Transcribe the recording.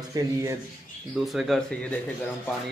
के लिए दूसरे घर से ये देखे गर्म पानी।